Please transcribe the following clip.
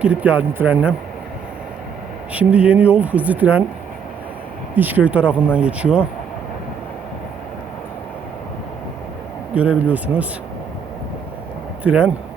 Gidip geldim trenle. Şimdi yeni yol hızlı tren İçköy tarafından geçiyor. Görebiliyorsunuz. Tren.